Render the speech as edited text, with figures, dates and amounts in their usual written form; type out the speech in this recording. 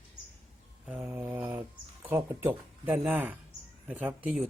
ครอบกระจกด้านหน้า นะครับที่อยู่